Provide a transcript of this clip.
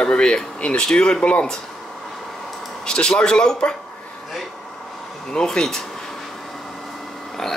We weer in de stuurhut beland. Is de sluis al open? Nee. Nog niet.